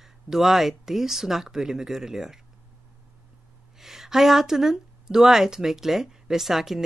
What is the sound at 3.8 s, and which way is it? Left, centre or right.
Speech, centre.